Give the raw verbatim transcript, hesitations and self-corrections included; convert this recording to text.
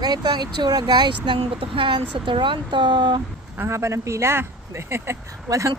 Ganito ang itsura, guys, ng botohan sa Toronto. Ang haba ng pila. Walang